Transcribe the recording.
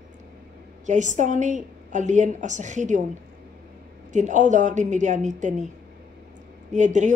Jy staan nie alleen as 'n Gideon teen al daardie Midianiete nie. Nee,